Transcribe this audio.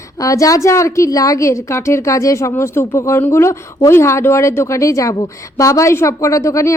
যা যা আর কি লাগে কাঠের কাজে সমস্ত উপকরণগুলো ওই হার্ডওয়্যারের দোকানেই যাব। বাবা এই সব কটা দোকানেই।